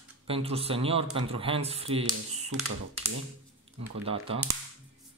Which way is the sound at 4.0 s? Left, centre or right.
Centre.